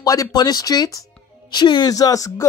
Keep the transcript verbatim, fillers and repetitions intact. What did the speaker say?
Body on the streets? Jesus God.